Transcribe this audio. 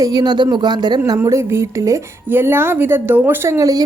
ചെയ്യുന്നത് മുഖാന്തരം നമ്മുടെ വീട്ടിലെ എല്ലാവിധ ദോഷങ്ങളെയും